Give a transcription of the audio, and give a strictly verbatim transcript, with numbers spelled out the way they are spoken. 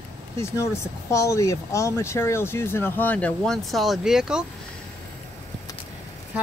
Please notice the quality of all materials used in a Honda. One solid vehicle.